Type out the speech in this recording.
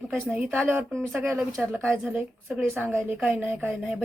काहीच नाही. इथं आल्यावर पण मी सगळ्याला विचारलं काय झालंय, सगळे सांगायले काय नाही काय नाही.